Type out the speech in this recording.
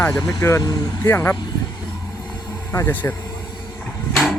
น่าจะไม่เกินเที่ยงครับ น่าจะเสร็จ